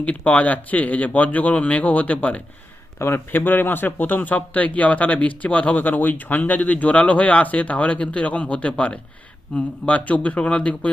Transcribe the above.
ইঙ্গিত পাওয়া যাচ্ছে। এই যে বজ্রগর্ভ মেঘও হতে পারে। তার মানে ফেব্রুয়ারি মাসের প্রথম সপ্তাহে কি আবার তাহলে বৃষ্টিপাত হবে, কারণ ওই ঝঞ্ঝা যদি জোরালো হয়ে আসে তাহলে কিন্তু এরকম হতে পারে, বা 24 পরগনার দিক।